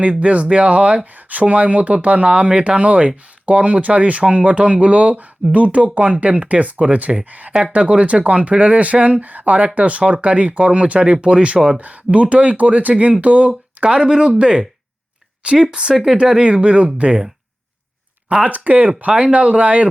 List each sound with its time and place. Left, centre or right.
0.0 s speech: right
11.8 s speech: right
13.8 s speech: right
16.4 s speech: right
18.4 s speech: right